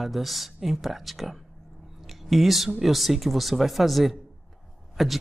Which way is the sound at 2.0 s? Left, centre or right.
Centre.